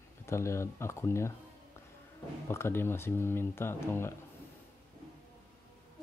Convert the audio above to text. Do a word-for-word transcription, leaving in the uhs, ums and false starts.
Kita lihat akunnya, apakah dia masih meminta atau enggak.